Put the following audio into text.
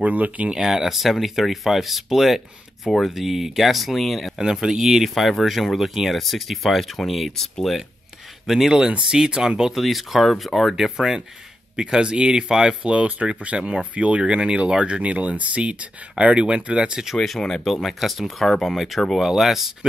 We're looking at a 70-35 split for the gasoline, and then for the E85 version, we're looking at a 65-28 split. The needle and seats on both of these carbs are different. Because E85 flows 30% more fuel, you're going to need a larger needle and seat. I already went through that situation when I built my custom carb on my Turbo LS.